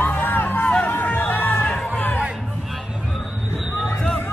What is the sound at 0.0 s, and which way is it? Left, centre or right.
Music, left.